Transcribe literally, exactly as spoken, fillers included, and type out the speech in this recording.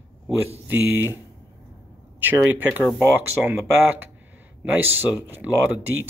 With the cherry picker box on the back. Nice, a lot of detail.